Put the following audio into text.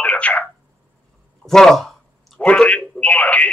De la fin. Voilà. Ozomona ke.